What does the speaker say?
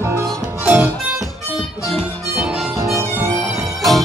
(no speech)